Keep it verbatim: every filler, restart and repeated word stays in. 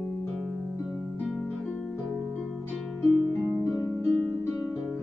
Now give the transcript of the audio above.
(no speech)